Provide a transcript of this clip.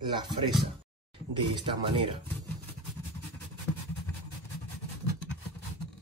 la fresa de esta manera.